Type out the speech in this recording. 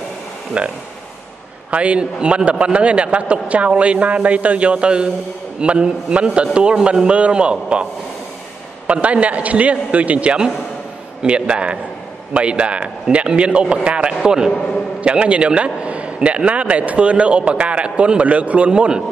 ណា។ ហើយមិនតែប៉ុណ្្នឹងឯង អ្នកខ្លះទុកចោលអីណានៃទៅ យកទៅមិនទទួលមិនមើលមកបង ប៉ុន្តែអ្នកឆ្លៀសគឺចិញ្ចឹមមេដាបៃតា អ្នកមានឧបការៈគុណអញ្ចឹងណាញាតិញោមណា។ អ្នកណាដែលធ្វើនៅឧបការៈគុណមកលើខ្លួនមុន។